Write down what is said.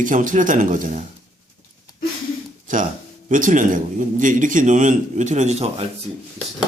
이렇게 하면 틀렸다는 거잖아. 자, 왜 틀렸냐고. 이건 이제 이렇게 놓으면 왜 틀렸는지 더 알 수 있을.